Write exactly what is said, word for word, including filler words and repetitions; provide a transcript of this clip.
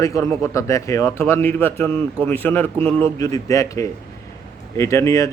কর্মকর্তা দেখে অথবা নির্বাচন কমিশনের কোনো লোক যদি দেখে এটা নিয়ে।